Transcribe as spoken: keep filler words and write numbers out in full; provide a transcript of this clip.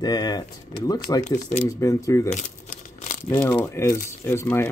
That. It looks like this thing's been through the mill as, as my